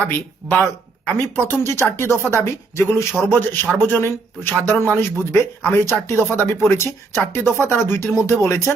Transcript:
দাবি বা আমি প্রথম যে চারটি দফা দাবি যেগুলো সার্বজনীন সাধারণ মানুষ বুঝবে, আমি এই চারটি দফা দাবি পড়েছি। চারটি দফা তারা দুইটির মধ্যে বলেছেন।